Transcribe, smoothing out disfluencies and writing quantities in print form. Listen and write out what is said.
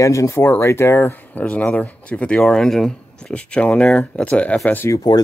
Engine for it right there. There's another 250R engine just chilling there. That's a FSU ported.